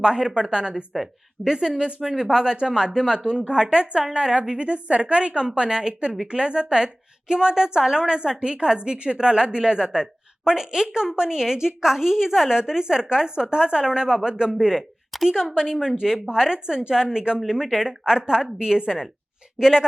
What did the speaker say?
बाहेर पडताना दिसतंय. डिसइन्व्हेस्टमेंट विभागाच्या माध्यमातून घाट्यात चालणाऱ्या विविध सरकारी कंपन्या एकतर विकल्या जात आहेत किंवा त्या चालवण्यासाठी खाजगी क्षेत्राला दिल्या जात आहेत. पण एक कंपनी आहे जी काहीही झालं तरी सरकार स्वतः चालवण्याबाबत गंभीर आहे. ती कंपनी म्हणजे भारत संचार निगम लिमिटेड, अर्थात BSNL. गेल्या